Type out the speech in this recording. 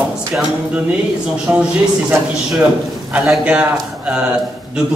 Parce qu'à un moment donné, ils ont changé ces afficheurs à la gare de